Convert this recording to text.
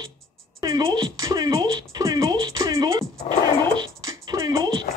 Pringles, Pringles, Pringles, Pringles, Pringles, Pringles.